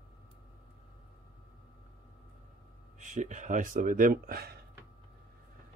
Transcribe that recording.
Și hai să vedem.